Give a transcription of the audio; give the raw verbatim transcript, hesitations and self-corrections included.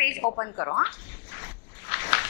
Page open करो. हाँ.